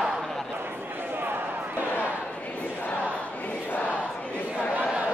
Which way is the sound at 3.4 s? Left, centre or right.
Left.